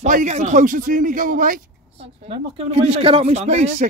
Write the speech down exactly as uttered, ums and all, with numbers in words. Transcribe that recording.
Why are you getting closer to me? Go away. No, I'm not going away. Can you just get out of my space?